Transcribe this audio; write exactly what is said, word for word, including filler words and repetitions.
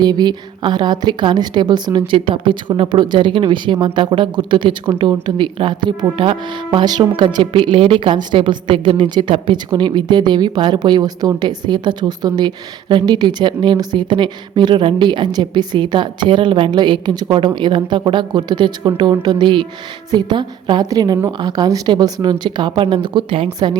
దేవి ఆ రాత్రి కానిస్టేబుల్స్ నుంచి తప్పించుకున్నప్పుడు జరిగిన విషయం అంతా కూడా గుర్తు తెచ్చుకుంటూ ఉంటుంది. రాత్రిపూట వాష్రూమ్ కని చెప్పి లేడీ కానిస్టేబుల్స్ దగ్గర నుంచి తప్పించుకుని విద్యాదేవి పారిపోయి వస్తూ ఉంటే సీత చూస్తుంది. రండి టీచర్, నేను సీతనే, మీరు రండి అని చెప్పి సీత చీరల వ్యాన్లో ఎక్కించుకోవడం ఇదంతా కూడా గుర్తు తెచ్చుకుంటూ ఉంటుంది. సీత రాత్రి నన్ను ఆ కానిస్టేబుల్స్ నుంచి కాపాడినందుకు thanks అని.